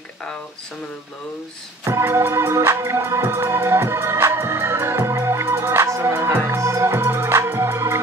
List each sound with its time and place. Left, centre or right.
1.9 s music: right